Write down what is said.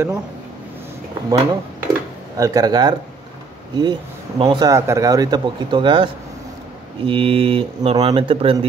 Bueno, al cargar, y vamos a cargar ahorita poquito gas. Y normalmente prendí.